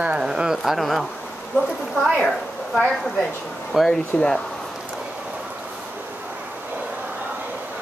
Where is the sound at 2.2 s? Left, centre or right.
Centre.